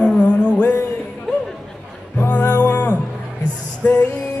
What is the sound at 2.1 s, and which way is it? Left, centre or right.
Music, left.